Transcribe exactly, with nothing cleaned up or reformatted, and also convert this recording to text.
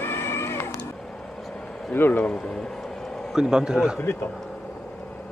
일로 올라가면 되네. 근데 마음대로. 어, 들렸다.